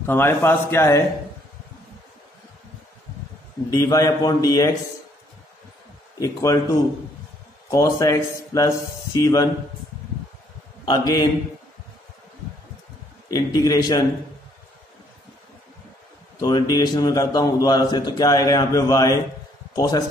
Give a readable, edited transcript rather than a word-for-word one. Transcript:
हमारे पास क्या है, dy upon dx equal to cos x plus c1, again integration, तो इंटीग्रेशन में करता हूं दोबारा से, तो क्या आएगा यहाँ पे y cos x।